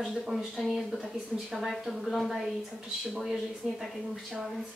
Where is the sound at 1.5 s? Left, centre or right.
Centre.